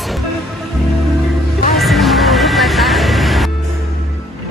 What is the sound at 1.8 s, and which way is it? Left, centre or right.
Music, centre.